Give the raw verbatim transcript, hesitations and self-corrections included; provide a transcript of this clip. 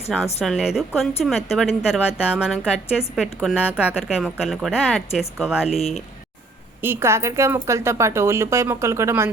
అవసరం లేదు. కొంచెం మెత్తబడిన తర్వాత మనం కట్ చేసి పెట్టుకున్న కాకరకాయ ముక్కలను కూడా యాడ్ చేసుకోవాలి. ఈ కాకరకాయ ముక్కలతో పాటు ఉల్లిపాయ ముక్కలు కూడా.